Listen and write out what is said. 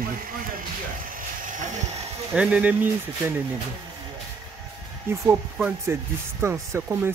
Un ennemi, c'est un ennemi. Il faut prendre ses distances. C'est comme un